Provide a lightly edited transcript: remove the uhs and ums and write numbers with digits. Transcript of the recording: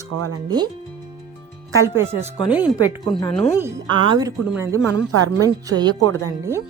కోవాలండి. కలిపేసేసుకొని నేను పెట్టుకుంటున్నాను. ఆవిరి కుడుము అనేది మనం ఫర్మెంట్ చేయకూడదండి.